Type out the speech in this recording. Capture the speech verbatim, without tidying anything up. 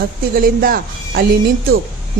ಭಕ್ತಿಗಳಿಂದ ಅಲ್ಲಿ ನಿಂತು.